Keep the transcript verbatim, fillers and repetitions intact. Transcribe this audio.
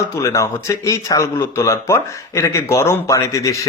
তুলে নেওয়া হচ্ছে। এই ছালগুলো তোলার পর এটাকে গরম পানিতে দিয়ে।